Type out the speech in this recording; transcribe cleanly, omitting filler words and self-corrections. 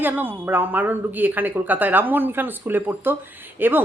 যেন মারণ রুগী এখানে কলকাতায় রামমোহন মিশন স্কুলে পড়তো এবং।